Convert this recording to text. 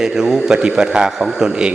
รู้ปฏิปทาของตนเอง